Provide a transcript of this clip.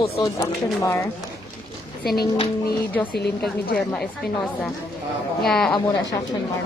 Utod, Action Mar, sining ni Jocelyn kag ni Gemma Espinosa nga amo na siya, Action Mar.